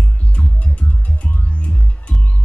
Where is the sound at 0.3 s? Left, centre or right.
Left.